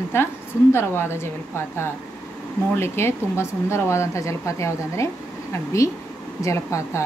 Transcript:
ಅಂತ ಸುಂದರವಾದ ಜಲಪಾತ. ನೋಡಲಿಕ್ಕೆ ತುಂಬ ಸುಂದರವಾದಂಥ ಜಲಪಾತ ಯಾವುದಂದರೆ ಅಬ್ಬಿ ಜಲಪಾತ.